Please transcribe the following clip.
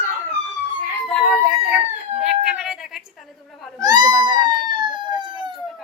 দাঁড়াও, ব্যাক ক্যামেরায় দেখাচ্ছি, তাহলে তোমরা ভালো বুঝতে পারবে। আর আমি এই যে ইয়ে করেছিলাম চোখে।